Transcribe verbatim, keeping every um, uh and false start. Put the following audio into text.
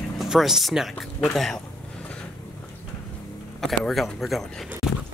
For a snack. What the hell? Okay, we're going, we're going.